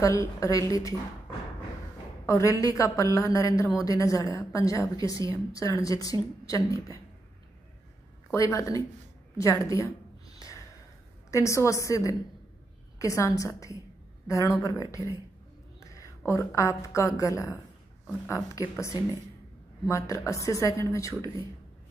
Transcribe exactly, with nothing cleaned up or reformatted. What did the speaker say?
कल रैली थी और रैली का पल्ला नरेंद्र मोदी ने झाड़ा पंजाब के सीएम चरणजीत सिंह चन्नी पे। कोई बात नहीं, झाड़ दिया। तीन सौ अस्सी दिन किसान साथी धरनों पर बैठे रहे और आपका गला और आपके पसीने मात्र अस्सी सेकंड में छूट गए।